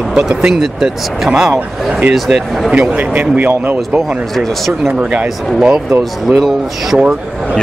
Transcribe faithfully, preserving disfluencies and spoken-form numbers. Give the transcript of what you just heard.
But the thing that, that's come out is that, you know, and we all know as bow hunters, there's a certain number of guys that love those little short